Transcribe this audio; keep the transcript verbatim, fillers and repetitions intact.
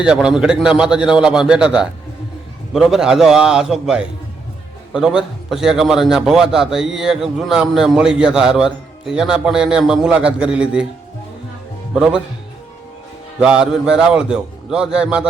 ગયા, પણ અમે ઘડીકના માતાજીના ઓલા પાસે બેઠા હતા, બરોબર. હા, જો આ અશોકભાઈ, બરોબર. પછી એક અમારે ત્યાં ભવાતા હતા, એ એક જૂના અમને મળી ગયા હતા હારવાર, તો એના પણ એને મુલાકાત કરી લીધી, બરોબર. જો આ અરવિંદભાઈ રાવળદેવ, જો જય માતા.